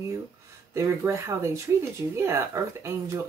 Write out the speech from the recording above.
You. They regret how they treated you. Yeah, Earth Angel.